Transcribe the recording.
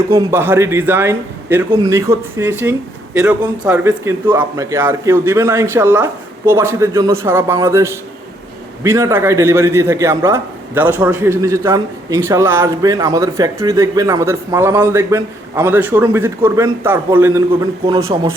এরকম বাহারি ডিজাইন, এরকম নিখুঁত ফিনিশিং, এরকম সার্ভিস কিন্তু আপনাকে আর কেউ দিবে না ইনশাল্লাহ। প্রবাসীদের জন্য সারা বাংলাদেশ বিনা টাকায় ডেলিভারি দিয়ে থাকি আমরা। যারা সরাসরি এসে নিতে চান ইনশাল্লাহ আসবেন, আমাদের ফ্যাক্টরি দেখবেন, আমাদের মালামাল দেখবেন, আমাদের শোরুম ভিজিট করবেন, তারপর লেনদেন করবেন, কোনো সমস্যা।